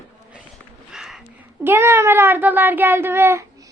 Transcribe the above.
Gene Ömer Ardalar geldi ve